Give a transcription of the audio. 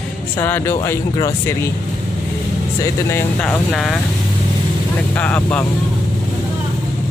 Sarado ay yung grocery. So ito na yung tao na nag-aabang.